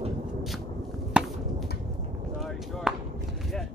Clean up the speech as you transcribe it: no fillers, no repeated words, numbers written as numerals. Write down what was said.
Sorry, short. Yeah.